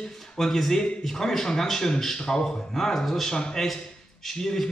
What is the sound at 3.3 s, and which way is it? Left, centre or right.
A man's voice, centre.